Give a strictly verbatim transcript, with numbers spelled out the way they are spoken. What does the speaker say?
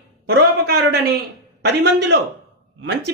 పరోపకారుడని, పది మందిలో మంచి.